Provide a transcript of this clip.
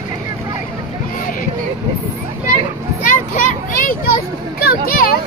There can't we just go there.